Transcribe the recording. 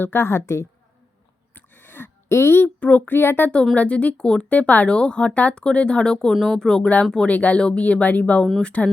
হালকা হাতে। এই প্রক্রিয়াটা তোমরা যদি করতে পারো, হঠাৎ করে ধরো কোনো প্রোগ্রাম পড়ে গেল, বিয়েবাড়ি বা অনুষ্ঠান।